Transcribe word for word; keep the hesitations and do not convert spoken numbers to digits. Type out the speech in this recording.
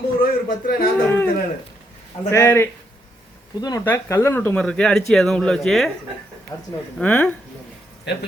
ஐம்பது ரூபாய் ஒரு பத்து ரூபாய் நான் தான் கொடுத்தேன் நானு. அந்த சரி, புது நோட்டா கள்ள நோட்டு மாதிரி இருக்கு. அடிச்சு எதுவும் உள்ள வச்சு. அடிச்சு நோட்டு. ஆ?